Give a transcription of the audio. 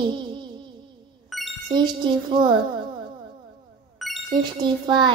64, 65.